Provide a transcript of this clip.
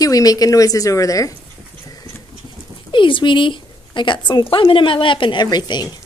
Huey making noises over there. Hey, sweetie. I got some climbing in my lap and everything.